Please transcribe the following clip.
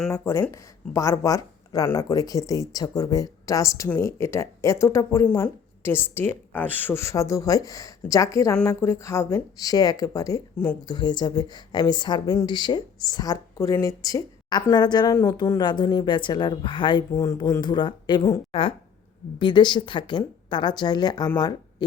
রান্না করেন, বারবার রান্না করে খেতে ইচ্ছা করবে। ট্রাস্ট মি, এটা এতটা পরিমাণ টেস্টি আর সুস্বাদু হয়, যাকে রান্না করে খাওয়াবেন সে একেবারে মুগ্ধ হয়ে যাবে। আমি সার্ভিং ডিশে সার্ভ করে নিচ্ছি। আপনারা যারা নতুন রাঁধুনি ব্যাচেলার ভাই বোন বন্ধুরা এবং বিদেশে থাকেন, তারা চাইলে আমার